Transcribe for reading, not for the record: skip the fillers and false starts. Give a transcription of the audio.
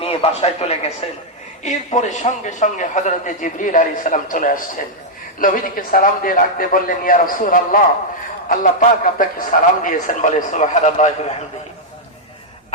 নিয়ে বাসায় চলে গেছেন। এরপরে সঙ্গে সঙ্গে হযরতে জিবরিল আলাইহিস সালাম চলে আসছেন। নবীজিকে সালাম দিয়ে রাখতে বললেন, ইয়া রাসূলুল্লাহ, আল্লাহ পাক আপনাকে সালাম দিয়েছেন। বলে সুবহানাল্লাহি ওয়া বিহামদিহি।